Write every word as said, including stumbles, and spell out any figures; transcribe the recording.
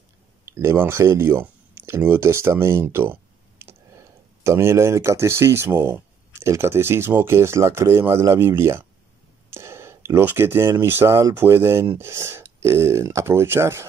El Evangelio, el Nuevo Testamento. También leen el Catecismo, el Catecismo que es la crema de la Biblia. Los que tienen el misal pueden eh, aprovechar.